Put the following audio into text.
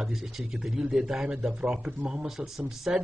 हदीस इस चीज़ की दलील देता है। The Prophet Muhammad said.